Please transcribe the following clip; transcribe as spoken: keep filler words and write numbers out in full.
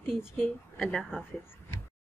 दीजिए। अल्लाह हाफिज़।